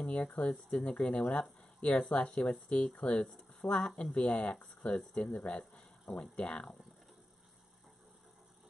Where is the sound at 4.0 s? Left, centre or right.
Left.